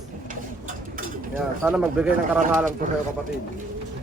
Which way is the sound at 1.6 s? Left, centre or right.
Centre.